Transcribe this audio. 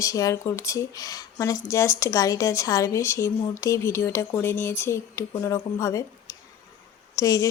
Share করছি। মানে just গাড়িটা ছাড়বে সেই মুহূর্তেই ভিডিওটা করে নিয়েছি একটু কোনো রকমভাবে। তো এই যে।